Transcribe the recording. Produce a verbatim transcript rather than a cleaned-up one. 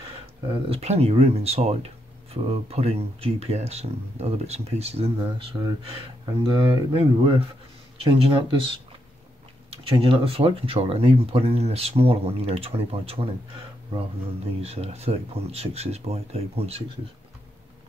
Uh, there's plenty of room inside for putting G P S and other bits and pieces in there. So, and uh, it may be worth changing out this, changing out the flight controller, and even putting in a smaller one, you know, twenty by twenty, rather than these uh, thirty point sixes by thirty point sixes.